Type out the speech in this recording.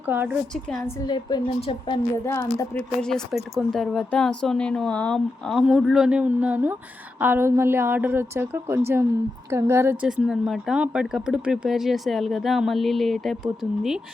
ఒక ఆర్డర్ వచ్చి క్యాన్సిల్ అయిపోయిందని చెప్పాను కదా, అంతా ప్రిపేర్ చేసి పెట్టుకున్న తర్వాత. సో నేను ఆ మూడ్లోనే ఉన్నాను. ఆ రోజు మళ్ళీ ఆర్డర్ వచ్చాక కొంచెం కంగారు వచ్చేసింది అనమాట. అప్పటికప్పుడు ప్రిపేర్ చేసేయాలి కదా, మళ్ళీ లేట్ అయిపోతుంది.